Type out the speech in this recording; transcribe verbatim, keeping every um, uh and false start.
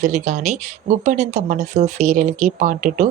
మాదిరిగానే గుప్పెడంత మనసు సీరియల్కి part two.